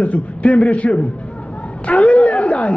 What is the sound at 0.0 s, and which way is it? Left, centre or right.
A man's voice, left.